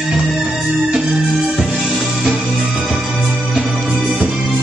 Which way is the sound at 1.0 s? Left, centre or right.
Centre.